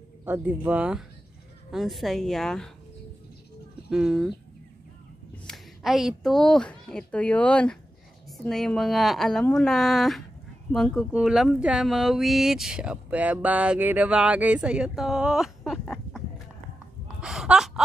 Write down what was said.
O, diba? Ang saya. Ay, ito. Ito yun. Sino yung mga, alam mo na, mangkukulam dyan, mga witch. Bagay na bagay sa'yo to.